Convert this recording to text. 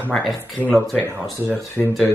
Maar echt kringloop tweedehands. Het is echt vintage.